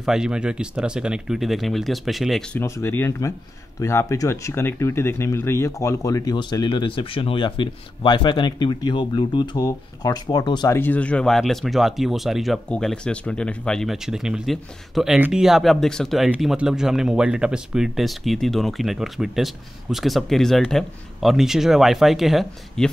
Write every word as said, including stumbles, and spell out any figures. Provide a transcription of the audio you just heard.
Five G में जो है किस तरह से कनेक्टिविटी देखने मिलती है, specially Exynos variant में। तो यहाँ पे जो अच्छी कनेक्टिविटी देखने मिल रही है, कॉल क्वालिटी हो, सेल्यूलर रिसेप्शन हो या फिर वाईफाई कनेक्टिविटी हो, ब्लूटूथ हो, हॉटस्पॉट हो, सारी चीज़ें जो है वायरलेस में जो आती है वो सारी जो आपको Galaxy S twenty one five G में अच्छी देखने मिलती है। तो एल टी यहाँ पे आप देख सकते हो, एल टी मतलब जो हमने मोबाइल डेटा पे स्पीड टेस्ट की थी, दोनों की network speed test, उसके सबके रिजल्ट है। और नीचे जो है वाईफाई के है, ये।